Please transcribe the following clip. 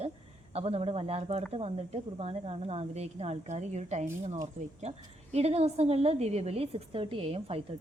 അപ്പോൾ നമ്മുടെ വല്ലാർപാടത്ത് വന്നിട്ട് കുർബാന കാണണമെന്ന് ആഗ്രഹിക്കുന്ന ആൾക്കാർ ഈ ഒരു ടൈമിംഗ് ഒന്ന് ഓർത്ത് വയ്ക്കുക. ഇട ദിവസങ്ങളിൽ ദിവ്യബലി 6:30 AM 5:30.